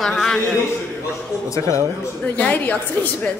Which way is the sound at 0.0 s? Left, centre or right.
Centre.